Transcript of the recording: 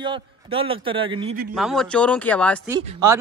यार डर लगता रहेगा, नींद ही नहीं। मामू वो चोरों की आवाज थी। आज।